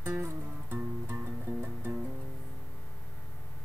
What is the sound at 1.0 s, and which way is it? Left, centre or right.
Music, centre.